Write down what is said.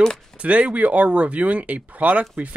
Today we are reviewing a product we